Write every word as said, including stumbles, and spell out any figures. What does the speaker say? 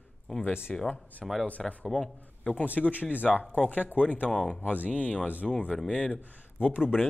Vamos ver se, ó, esse amarelo será que ficou bom? Eu consigo utilizar qualquer cor, então, ó, um rosinho, um azul, um vermelho. Vou pro branco.